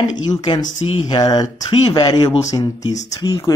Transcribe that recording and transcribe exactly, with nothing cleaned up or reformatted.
And you can see here are three variables in these three equations.